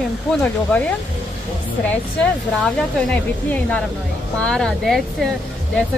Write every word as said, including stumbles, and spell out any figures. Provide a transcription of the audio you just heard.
Puno ljubavi, sreće, zdravlja, to je najbitnije i naravno i para, dece, deca.